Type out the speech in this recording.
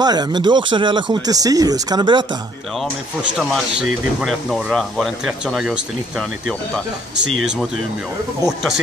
Men du har också en relation till Sirius, kan du berätta? Ja, min första match i division 1 norra var den 30 augusti 1998. Sirius mot Umeå. Borta.